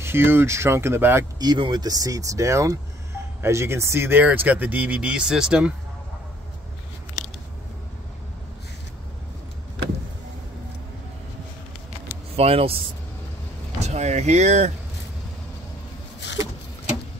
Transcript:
Huge trunk in the back, even with the seats down. As you can see there, it's got the DVD system. Final tire here.